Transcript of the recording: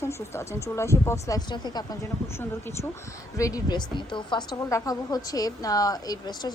সুস্থ আছেন। চলে আসি পপস লাইফস্টাইল থেকে আপনার জন্য খুব সুন্দর কিছু রেডি ড্রেস নিয়ে। তো first of all দেখাবো হচ্ছে এই ড্রেসটা।